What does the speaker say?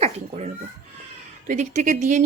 Cutting করে নেবো। তো এদিক থেকে দিয়ে।